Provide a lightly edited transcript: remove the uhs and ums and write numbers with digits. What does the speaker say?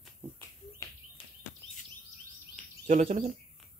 চলো চলো চলো।